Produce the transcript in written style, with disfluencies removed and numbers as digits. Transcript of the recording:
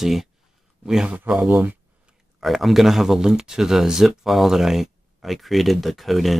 See, we have a problem. Alright, I'm gonna have a link to the zip file that I created the code in.